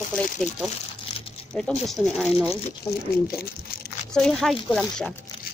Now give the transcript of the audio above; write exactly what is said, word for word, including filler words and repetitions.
Chocolate dito. Ito ang gusto ni Arnold. Ito ni Angel. So, i-hide ko lang siya.